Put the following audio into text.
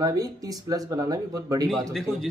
भी 30 प्लस बनाना भी बहुत बड़ी बात होती है। देखो।